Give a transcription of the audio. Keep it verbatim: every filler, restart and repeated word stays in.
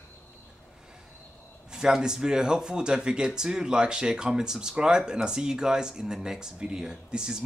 If you found this video helpful, don't forget to like, share, comment, subscribe, and I'll see you guys in the next video. This is